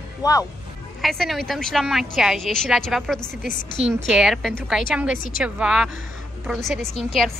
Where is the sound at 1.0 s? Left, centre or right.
Centre.